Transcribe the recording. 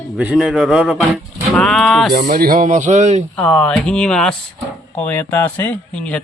বেছি নাই, ৰ ৰ ৰ, পানী। মাছ। বেমাৰী খাৱা মাছ ঐ। শিঙি মাছ ককাই এটা আছে শিঙি।